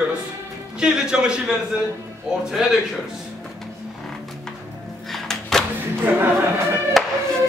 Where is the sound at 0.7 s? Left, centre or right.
Centre.